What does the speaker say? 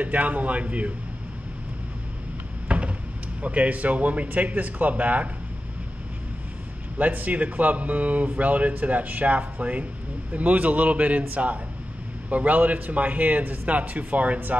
Down the line view. Okay, so when we take this club back, let's see the club move relative to that shaft plane. It moves a little bit inside, but relative to my hands, it's not too far inside.